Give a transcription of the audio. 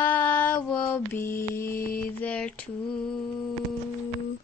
I will be there too.